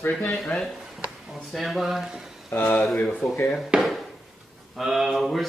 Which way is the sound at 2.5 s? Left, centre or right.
Left.